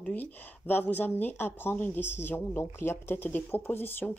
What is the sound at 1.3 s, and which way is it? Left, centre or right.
Speech, left.